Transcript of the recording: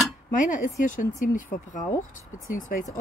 Meiner ist hier schon ziemlich verbraucht, bzw.